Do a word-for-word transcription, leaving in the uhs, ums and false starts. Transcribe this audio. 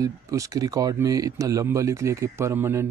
उसके रिकॉर्ड में इतना लंबा लिख दिया कि परमानेंट।